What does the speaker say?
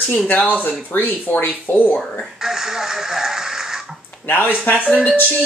13,344. Now he's passing him to Cheese.